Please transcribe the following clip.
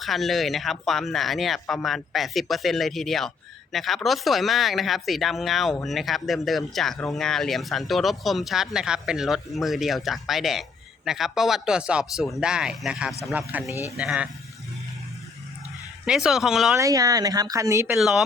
คันเลยนะครับ ความหนาเนี่ยประมาณ 80%เลยทีเดียวนะครับ รถสวยมากนะครับ สีดำเงานะครับ เดิมๆจากโรงงานเหลี่ยมสันตัวรถคมชัดนะครับ เป็นรถมือเดียวจากป้ายแดงนะครับ ประวัติตรวจสอบศูนย์ได้นะครับสำหรับคันนี้นะฮะ ในส่วนของล้อและยางนะครับ คันนี้เป็นล้อ